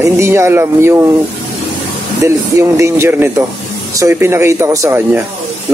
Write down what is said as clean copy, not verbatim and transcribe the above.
Hindi niya alam yung danger nito. So ipinakita ko sa kanya.